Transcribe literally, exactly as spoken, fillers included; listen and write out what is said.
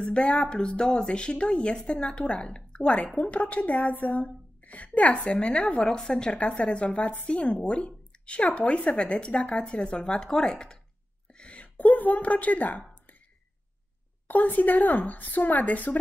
B A plus douăzeci și doi este natural. Oare cum procedează? De asemenea, vă rog să încercați să rezolvați singuri și apoi să vedeți dacă ați rezolvat corect. Cum vom proceda? Considerăm suma de sub